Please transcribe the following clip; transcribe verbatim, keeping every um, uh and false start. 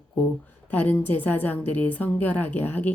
다른 제사장들이 성결하게 하기.